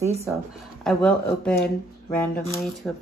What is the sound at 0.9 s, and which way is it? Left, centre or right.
Speech, centre.